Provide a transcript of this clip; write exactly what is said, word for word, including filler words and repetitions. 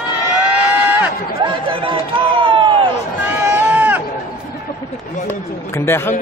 근데 한국.